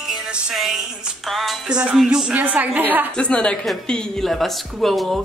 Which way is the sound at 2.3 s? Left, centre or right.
Centre.